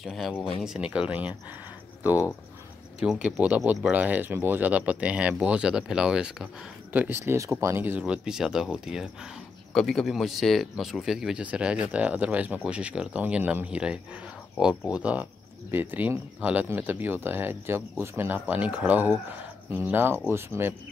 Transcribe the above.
जो हैं वो वहीं से निकल रही हैं। तो क्योंकि पौधा बहुत बड़ा है, इसमें बहुत ज़्यादा पत्ते हैं, बहुत ज़्यादा फैलाव है इसका, तो इसलिए इसको पानी की ज़रूरत भी ज़्यादा होती है। कभी कभी मुझसे मसरूफ़ियत की वजह से रह जाता है, अदरवाइज़ मैं कोशिश करता हूँ ये नम ही रहे। और पौधा बेहतरीन हालत में तभी होता है जब उसमें ना पानी खड़ा हो, ना उसमें।